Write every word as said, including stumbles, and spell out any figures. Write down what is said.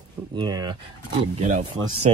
Yeah, I'm gonna get out for a second.